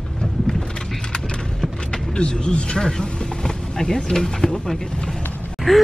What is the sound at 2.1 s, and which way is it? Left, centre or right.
Speech, left.